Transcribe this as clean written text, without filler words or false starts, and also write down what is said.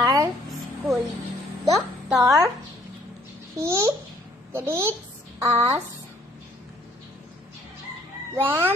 Our school doctor. He treats us when